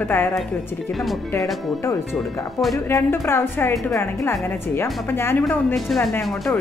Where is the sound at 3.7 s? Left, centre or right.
Left.